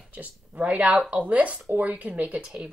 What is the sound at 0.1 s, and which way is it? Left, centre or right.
Speech, right.